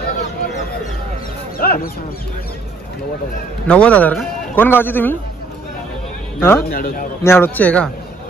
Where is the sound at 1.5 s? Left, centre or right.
Left.